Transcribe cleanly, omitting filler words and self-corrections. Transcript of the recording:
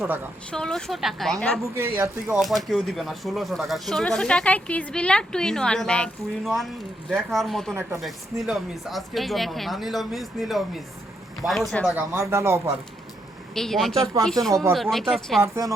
টাকা। 1600 টাকা। বাংলার বুকে এর থেকে অফার কেউ দিবে না, 1600 টাকা। 1600 টাকায় ক্রিসবেলা 2 in 1 bag. 2 in 1 দেখার মতন একটা ব্যাগ। নিলেও মিস আজকের জন্য, না নিলেও মিস, নিলেও মিস। 1200 টাকা মারডালা অফার। এই যে 50% অফার, 50%।